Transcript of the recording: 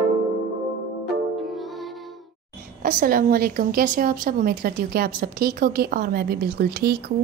अस्सलामुअलैकुम, कैसे हो आप सब? उम्मीद करती हूँ कि आप सब ठीक होंगे और मैं भी बिल्कुल ठीक हूँ।